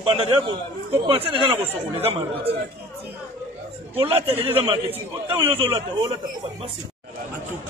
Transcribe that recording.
Banda deja kopense deja na kosokola eza marketing, kolata deja eza marketing. Ntango yo ozolata, olata mpo bato baseka. En tout.